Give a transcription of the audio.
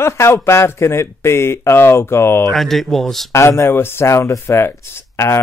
How bad can it be? Oh, God. And it was. And there were sound effects.